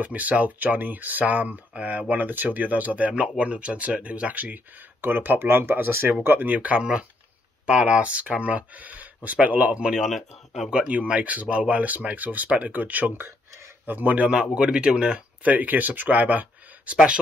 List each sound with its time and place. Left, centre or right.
0.0 s speech: right
5.0 s speech: right
6.2 s speech: right
9.8 s speech: centre
10.0 s speech: centre
10.7 s speech: right
14.3 s speech: right